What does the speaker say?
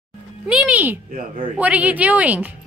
Nini! Yeah, very. What are you doing?